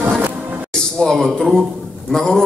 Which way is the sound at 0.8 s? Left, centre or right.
Centre.